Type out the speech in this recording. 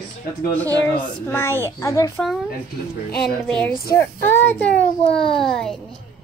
Let's go look Here's my other phone. And Clippers. And where's your other one?